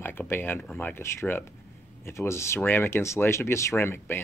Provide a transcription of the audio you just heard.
Mica band or mica strip. If it was a ceramic insulation, it'd be a ceramic band.